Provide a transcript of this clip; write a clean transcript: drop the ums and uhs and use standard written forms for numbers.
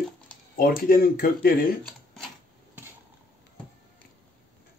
Orkidenin kökleri.